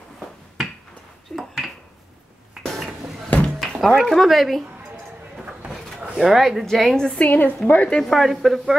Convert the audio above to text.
All right, come on, baby. All right, the James is seeing his birthday party for the first.